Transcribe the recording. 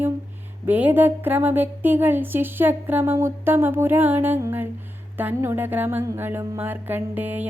വേദക്രമ വ്യക്തികൾ ശിഷ്യക്രമമുത്തമ പുരാണങ്ങൾ തന്നുട ക്രമങ്ങളും മാർക്കണ്ഡേയ.